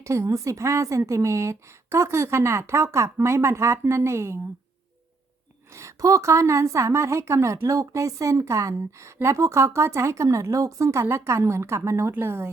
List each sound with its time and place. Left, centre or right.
0.0 s a woman's voice: right
5.7 s a woman's voice: right